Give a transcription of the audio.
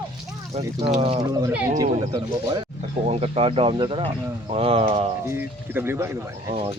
Dia tunggu 60 nak pencen pun tak tahu nak buat apa lah. Takut orang kata ada macam tak ada. Ha. Jadi kita boleh buat, kita buat. Ha.